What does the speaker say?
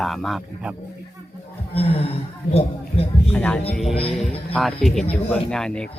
ามากนะครับ ขณะนี้ภาพที่เห็นอยู่เบื้องหน้านี้